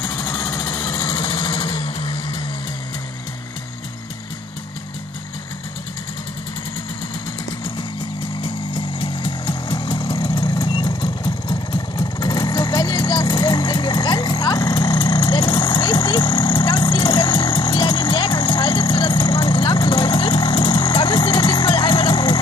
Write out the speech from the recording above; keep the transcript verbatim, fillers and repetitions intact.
So, wenn ihr das ähm, Ding gebremst habt, dann ist es wichtig, dass ihr ähm, wieder in den Leergang schaltet, sodass die orange Lampe leuchtet. Da müsst ihr dann diesmal einmal nach oben.